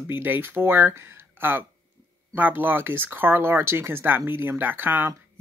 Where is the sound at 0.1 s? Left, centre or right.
Right.